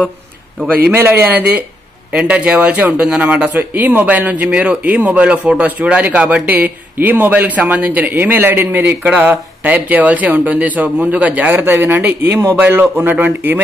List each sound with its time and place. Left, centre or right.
0.9 s a man's voice: right